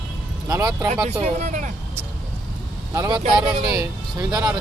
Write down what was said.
49, 46ರಲ್ಲಿ ಸಂವಿಧಾನ.